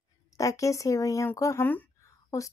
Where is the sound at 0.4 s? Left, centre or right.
Left.